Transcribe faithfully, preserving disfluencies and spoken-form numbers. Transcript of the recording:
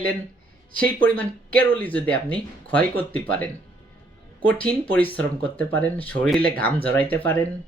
সেই পরিমাণ ক্যালোরি যদি আপনি ক্ষয় করতে পারেন, কঠিন পরিশ্রম করতে পারেন, শরীরে ঘাম ঝরাইতে পারেন।